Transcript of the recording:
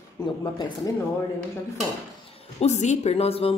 Em alguma peça menor, né? Não jogue fora. O zíper, nós vamos